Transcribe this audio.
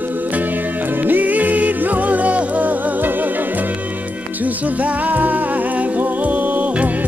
I need your love to survive on.